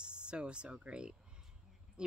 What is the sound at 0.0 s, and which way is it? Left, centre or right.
Speech, centre.